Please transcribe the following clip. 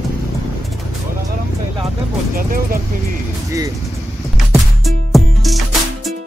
और अगर हम पहले आते पहुंच जाते उधर से भी। जी।